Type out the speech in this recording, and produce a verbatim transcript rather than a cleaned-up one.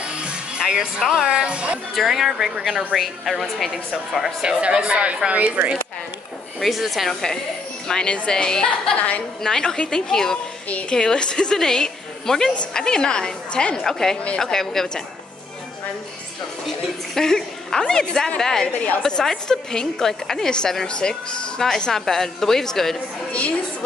Now you're a star. During our break, we're gonna rate everyone's painting so far. So Okay, we'll start from Marie's is a ten. Marie's is a ten, okay. Mine is a nine. Nine? Okay, thank you. Eight. Kayla's is an eight. Morgan's, I think a nine. Ten, okay. Okay, we'll give it ten. I'm just I don't think it's that bad. Besides the pink, like, I think it's seven or six. Not, it's not bad. The wave's good. These.